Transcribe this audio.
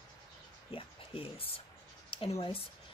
Yep, he is. Anyways.